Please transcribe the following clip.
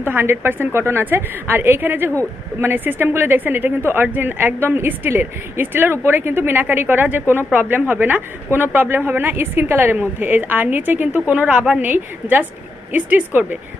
100% cotton আছে। আর এইখানে যে মানে সিস্টেমগুলো দেখছেন, এটা কিন্তু অরিজিন একদম স্টিলের উপরে কিন্তু মিনাকারি করা, যে কোনো প্রবলেম হবে না, কোনো প্রবলেম হবে না, স্কিন কালারের মধ্যে। আর নিচে কিন্তু কোনো রাবার নেই, জাস্ট স্টিচ করবে।